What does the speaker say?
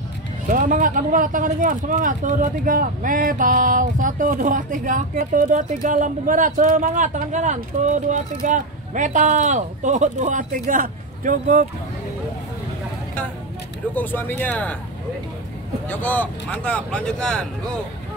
Semangat Lampung Barat, tangan di semangat. 1 2 3 metal. 1 2 3 oke, 1 2 3 Lampung Barat, semangat, tangan kanan. 1 2 3 metal. 1 2 3 cukup. Didukung suaminya. Joko, mantap, lanjutkan. Go.